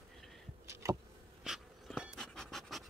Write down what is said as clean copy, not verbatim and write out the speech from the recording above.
(no speech)